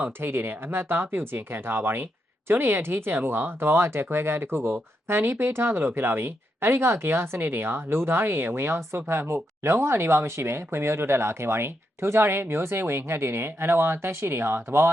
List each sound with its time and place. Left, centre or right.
0.2 s speech: right